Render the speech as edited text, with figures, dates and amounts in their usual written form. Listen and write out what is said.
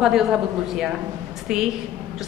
Pohľady do zabudnutia z tých, čo